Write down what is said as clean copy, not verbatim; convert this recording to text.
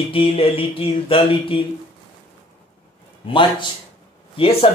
Little, a little, the little, much, ये सब।